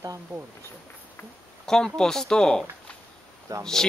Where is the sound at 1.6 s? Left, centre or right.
Centre.